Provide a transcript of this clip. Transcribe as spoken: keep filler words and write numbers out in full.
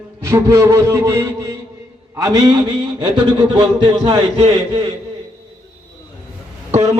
সুপ্রিয় উপস্থিতি, আমি এতটুকু বলতে চাই যে কর্ম।